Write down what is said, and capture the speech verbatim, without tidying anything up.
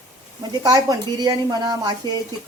म्हणजे काय पण बिर्याणी म्हणा, मासे, चिकन.